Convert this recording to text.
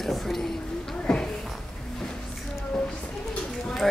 So pretty. Alrighty. So just give me one.